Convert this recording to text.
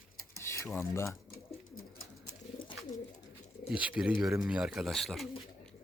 Şu anda hiçbiri görünmüyor arkadaşlar.